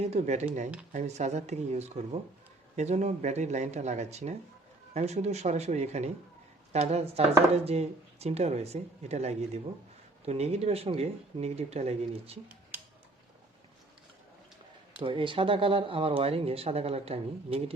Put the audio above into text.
যেহেতু ব্যাটারি নাই, আমি চার্জার থেকে ইউজ করব, এজন্য ব্যাটারির লাইনটা লাগাচ্ছি না। আমি শুধু সরাসরি এখানে চার্জারের যে চিমটা রয়েছে এটা লাগিয়ে দেব। তো নেগেটিভের সঙ্গে নেগেটিভটা লাগিয়ে নিচ্ছি। তো এই সাদা কালার আমার ওয়ারিংয়ে সাদা কালারটা আমি নেগেটিভ।